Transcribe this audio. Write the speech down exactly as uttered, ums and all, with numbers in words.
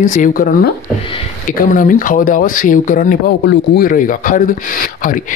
Save කරන්න. එකම නමින් කවදාවත් සේව් කරන්න එපා. ඔක ලොකු එරර් එකක්. හරිද? හරි.